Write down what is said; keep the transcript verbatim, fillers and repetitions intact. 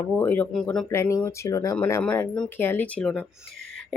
এরকম কোনো প্ল্যানিংও ছিল না, মানে আমার একদম খেয়ালই ছিল না।